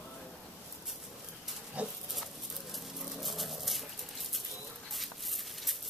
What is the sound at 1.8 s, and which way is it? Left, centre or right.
Dog, centre.